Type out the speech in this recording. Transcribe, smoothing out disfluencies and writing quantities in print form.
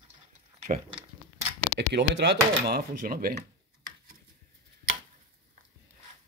Cioè, è chilometrato ma funziona bene.